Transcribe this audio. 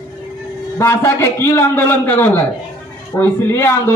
भाषा के कील आंदोलन करो है, वो इसलिए आंदोलन।